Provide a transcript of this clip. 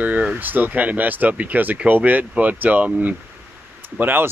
Are still kind of messed up because of COVID, but I was